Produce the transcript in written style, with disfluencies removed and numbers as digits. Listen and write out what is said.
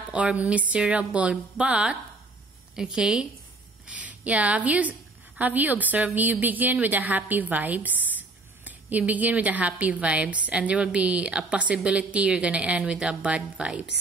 Or miserable, but okay, yeah, have you observed you begin with the happy vibes? You begin with the happy vibes, and there will be a possibility you're gonna end with the bad vibes.